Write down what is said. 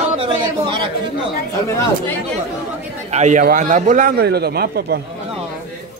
Pero de tomar aquí no. Ahí ya vas a andar volando y lo tomás, papá. No.